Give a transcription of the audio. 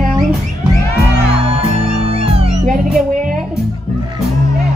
Ready to get weird?